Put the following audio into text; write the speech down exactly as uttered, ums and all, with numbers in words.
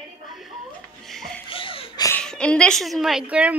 And this is my grandma.